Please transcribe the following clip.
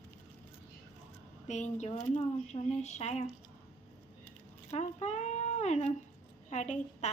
Peb ncuav noj rau nej saib os. Qab qab no, da dej tas.